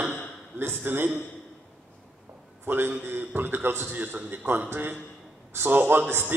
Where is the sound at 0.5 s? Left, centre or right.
Right.